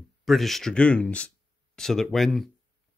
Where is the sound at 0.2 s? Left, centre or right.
Centre.